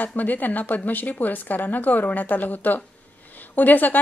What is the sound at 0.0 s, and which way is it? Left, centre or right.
A woman's voice, left.